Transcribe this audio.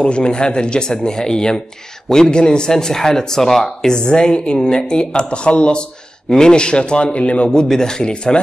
من هذا الجسد نهائيا، ويبقى الإنسان في حالة صراع، إزاي إن أتخلص من الشيطان اللي موجود بداخلي.